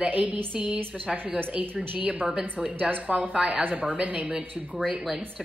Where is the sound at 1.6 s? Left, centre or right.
Right.